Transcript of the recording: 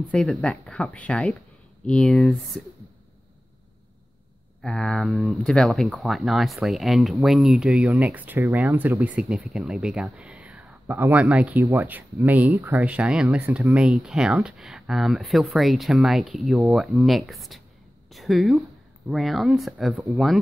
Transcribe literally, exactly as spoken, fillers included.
See that that cup shape is um, developing quite nicely, and when you do your next two rounds it'll be significantly bigger. But I won't make you watch me crochet and listen to me count. Um, feel free to make your next two rounds of one.